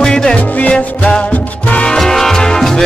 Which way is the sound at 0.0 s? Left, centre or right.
Centre.